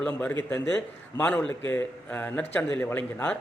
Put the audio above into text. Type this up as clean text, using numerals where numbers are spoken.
மூலம் வருகை தந்து மாணவர்களுக்கு நற்சான்றிதழை வழங்கினார்.